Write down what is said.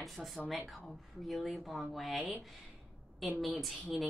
And fulfillment go a really long way in maintaining.